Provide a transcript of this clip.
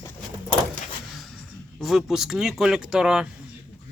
Випускні колектора.